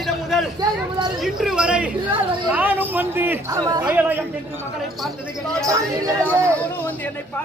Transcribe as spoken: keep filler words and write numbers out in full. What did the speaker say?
முதல் இன்று வரை நானும் வந்து கைலாயம் சென்று மகளை பார்த்தது கிடையாது. அவளும் வந்து என்னை.